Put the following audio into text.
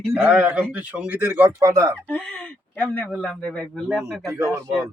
হ্যাঁ, এখন তুই সঙ্গীতের গডফাদার। কেমনে বললাম রে ভাই, বললে আপনার কাছে কি খবর বল?